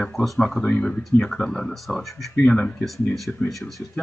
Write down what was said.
Selevkos, Makedonya ve Bitinya krallarıyla savaşmış. Bir yandan ülkesini genişletmeye çalışırken.